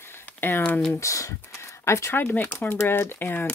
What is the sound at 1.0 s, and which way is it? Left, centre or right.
Speech, left.